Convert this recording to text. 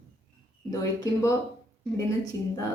ഇതൊഴിക്കുമ്പോൾ ഇവിടെ നിന്ന് ചിന്ത.